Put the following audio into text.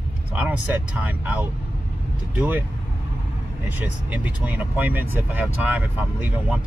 So I don't set time out to do it. It's just in between appointments if I have time, if I'm leaving one